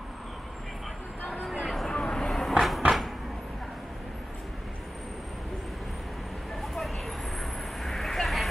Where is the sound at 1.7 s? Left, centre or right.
Centre.